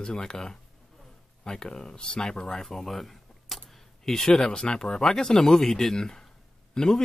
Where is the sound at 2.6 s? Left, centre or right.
Centre.